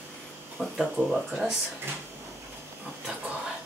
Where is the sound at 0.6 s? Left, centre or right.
Right.